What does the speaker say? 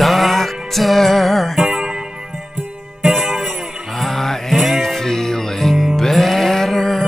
Doctor, I ain't feeling better.